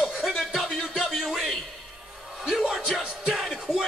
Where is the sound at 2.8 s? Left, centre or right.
Centre.